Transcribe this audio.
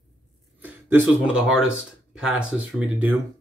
This was one of the hardest passes for me to do.